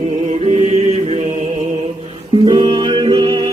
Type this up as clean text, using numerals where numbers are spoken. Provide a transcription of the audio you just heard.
누리며.